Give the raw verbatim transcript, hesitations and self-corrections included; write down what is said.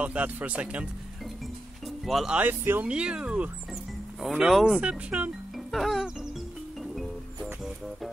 About that for a second. While I film you. Oh no! Filmception. Ah.